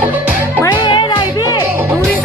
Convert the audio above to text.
Mari Ivy.